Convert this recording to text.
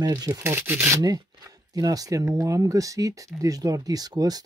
Merge foarte bine. Din astea nu am găsit, deci doar discul ăsta.